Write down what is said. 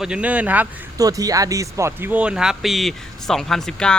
Fortuner นะครับ ตัว TRD Sportivo นะครับ ปี 2019